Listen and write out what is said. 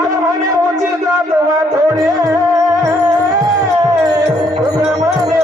म्हणे उचितात वा थोडे. तुका म्हणे.